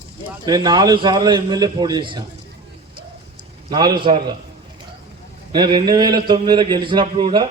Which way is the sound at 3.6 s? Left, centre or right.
Centre.